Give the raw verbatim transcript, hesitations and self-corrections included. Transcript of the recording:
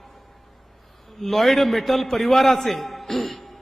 Lloyd metal परिवाराचे.